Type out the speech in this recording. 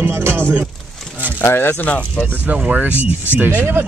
All right, that's enough. This is the worst station.